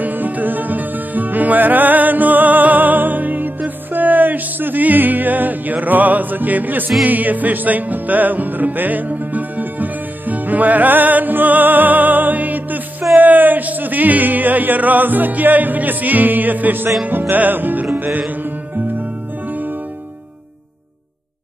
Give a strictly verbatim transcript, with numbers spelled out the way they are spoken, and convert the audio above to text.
Era noite, fez-se dia, e a rosa que envelhecia fez-se em botão de repente. Era noite, fez-se dia, e a rosa que envelhecia fez-se em botão de repente.